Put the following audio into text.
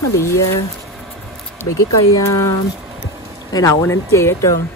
Nó bị cái cây đậu nên chè hết trơn.